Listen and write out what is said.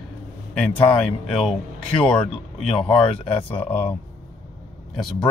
In time, it'll cure, you know, hard as a brick.